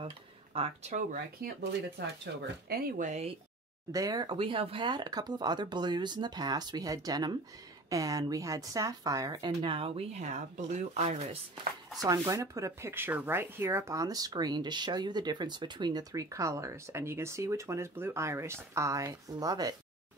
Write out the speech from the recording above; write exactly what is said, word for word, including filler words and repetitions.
October. I can't believe it's October. Anyway, there we have had a couple of other blues in the past. We had denim and we had sapphire, and now we have blue iris. So I'm going to put a picture right here up on the screen to show you the difference between the three colors, and you can see which one is blue iris. I love it.